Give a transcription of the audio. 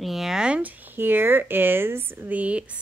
And here is the